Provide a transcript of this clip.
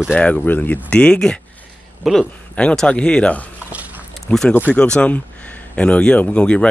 With the algorithm, you dig? But look, I ain't gonna talk your head off. We finna go pick up something, and yeah, we're gonna get right.